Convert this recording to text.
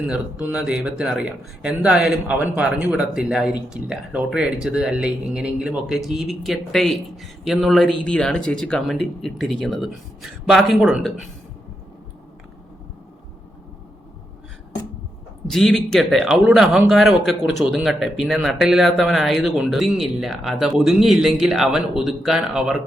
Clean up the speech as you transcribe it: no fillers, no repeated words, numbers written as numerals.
നിർത്തുന്ന ദൈവത്തിനറിയാം. എന്തായാലും അവൻ പറഞ്ഞു വിടത്തില്ലായിരിക്കില്ല. ലോട്ടറി അടിച്ചത് അല്ലേ, എങ്ങനെയെങ്കിലും ഒക്കെ ജീവിക്കട്ടെ എന്നുള്ള രീതിയിലാണ് ചേച്ചി കമൻറ്റ് ഇട്ടിരിക്കുന്നത്. ബാക്കിയും കൂടെ ഉണ്ട്. ജീവിക്കട്ടെ, അവളുടെ അഹങ്കാരമൊക്കെ കുറിച്ച് ഒതുങ്ങട്ടെ. പിന്നെ നട്ടലില്ലാത്തവനായതുകൊണ്ട് ഒതുങ്ങില്ല. അത് ഒതുങ്ങിയില്ലെങ്കിൽ അവൻ ഒതുക്കാൻ അവർ.